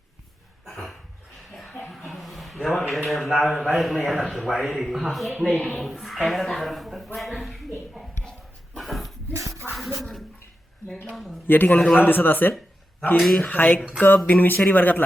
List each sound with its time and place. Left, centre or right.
1.9 s a sound: centre
2.9 s a man's voice: centre
8.7 s dog: centre
9.3 s shuffle: right
10.0 s a sound: centre
11.1 s a man's voice: centre
11.4 s speech: left
13.1 s a man's voice: centre
13.4 s speech: left
13.7 s a sound: centre
14.3 s speech: left